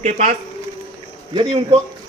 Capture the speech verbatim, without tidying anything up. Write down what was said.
के पास यदि उनको।